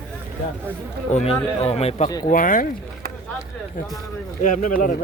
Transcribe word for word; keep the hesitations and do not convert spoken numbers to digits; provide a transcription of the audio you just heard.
Oh, may, oh, may pakwan.